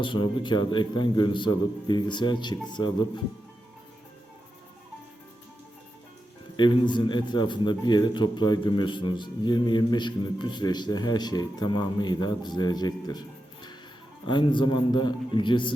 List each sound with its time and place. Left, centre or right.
0.0 s a man's voice: left
6.6 s a man's voice: centre